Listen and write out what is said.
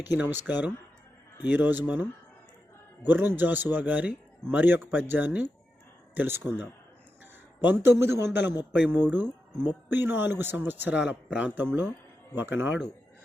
నమస్కారం. ఈరోజు మనం గుర్రం జాషువా గారి మరి ఒక పద్యాన్ని తెలుసుకుందాం. 1933-34 సంవత్సరాల ప్రాంతంలో ఒకనాడు